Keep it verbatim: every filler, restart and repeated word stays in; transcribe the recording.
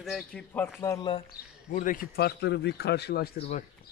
Buradaki parklarla buradaki parkları bir karşılaştır bak.